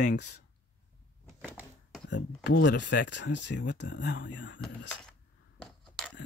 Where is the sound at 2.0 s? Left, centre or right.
Left.